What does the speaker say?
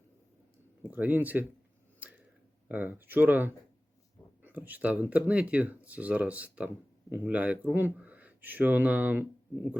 Українці. Вчора прочитав в інтернеті, це зараз там гуляє кругом, що на